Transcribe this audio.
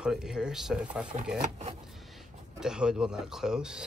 Put it here so if I forget, the hood will not close.